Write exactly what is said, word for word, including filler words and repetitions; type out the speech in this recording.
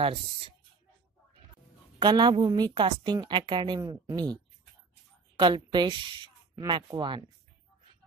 Kalabhumi casting academy, Kalpesh Macwan.